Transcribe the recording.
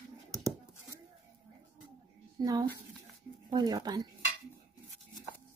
Now, oil your pan.